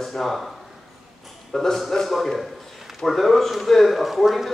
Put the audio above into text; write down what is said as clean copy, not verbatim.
It's not. But let's look at it. For those who live according to